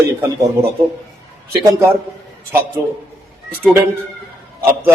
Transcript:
এখানে কর্মরত, সেখানকার ছাত্র, স্টুডেন্ট।